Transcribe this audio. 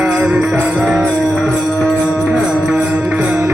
Vitthal.